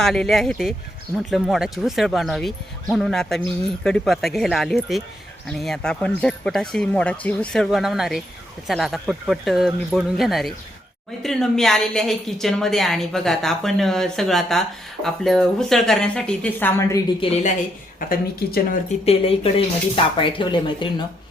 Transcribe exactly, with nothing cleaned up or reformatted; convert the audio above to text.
आलेले आहे ते म्हटलं मोडाची उसळ बनवावी, म्हणून आता मी कढीपत्ता घ्यायला आले होते आणि आता आपण झटपट अशी मोडाची उसळ बनवणार आहे. तर चला, आता पटपट अ, मी बनवून घेणार आहे. मैत्रिणी, मी आलेले आहे किचनमध्ये आणि बघा, आता आपण अ, सगळं आता आपलं उसळ करण्यासाठी इथे सामान रेडी केलेलं आहे. आता मी किचनवरती तेल इकडे मध्ये तापाय ठेवले मैत्रिणी.